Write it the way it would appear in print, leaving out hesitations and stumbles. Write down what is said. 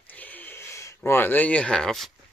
Right, there you have.